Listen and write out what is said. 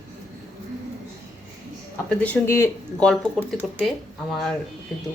আপনাদের সঙ্গে গল্প করতে করতে আমার কিন্তু।